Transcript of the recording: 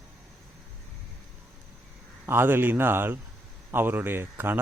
ஆதலினால் அவருடைய